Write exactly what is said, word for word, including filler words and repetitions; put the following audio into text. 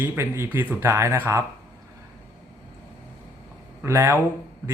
เป็น อี พี สุดท้ายนะครับ แล้ว